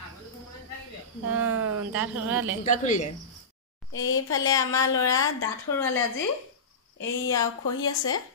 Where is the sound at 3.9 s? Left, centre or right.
Left.